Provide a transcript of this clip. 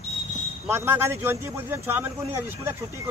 ମହାତ୍ମା ଗାନ୍ଧୀ ଜୟନ୍ତୀ ବୋଲିଛନ୍, ଛୁଆମାନକୁ ନି ସ୍କୁଲରେ ଛୁଟି।